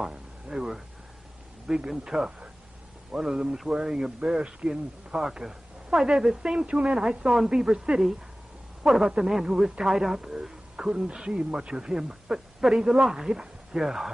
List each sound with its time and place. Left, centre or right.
0.5 s speech: centre
1.9 s speech: centre; by 7.0 s right
7.0 s speech: centre
8.8 s speech: centre